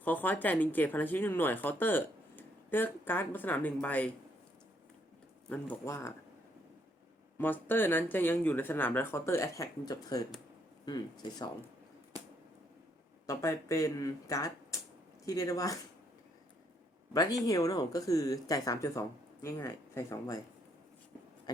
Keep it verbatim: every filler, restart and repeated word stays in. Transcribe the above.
ขอคอจ่ายหนึ่ง gauge พลังชีวิตหนึ่งหน่วยเคาน์เตอร์ เลือกการ์ดบนสนามหนึ่งใบ มันบอกว่า monster นั้นจะยังอยู่ในสนามและ counter attack จนจบ turn อืม ใส่สอง ต่อไปเป็นการ์ดที่เรียกได้ว่า Bloody Hell นะผมก็คือจ่ายสามจุดสองง่ายๆ ใส่สองใบ